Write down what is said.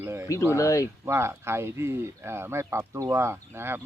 เลย พิสูจน์เลย ว่าใครที่ไม่ปรับตัวนะครับ